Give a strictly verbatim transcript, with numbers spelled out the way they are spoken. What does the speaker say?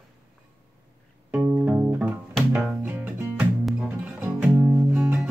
(no speech)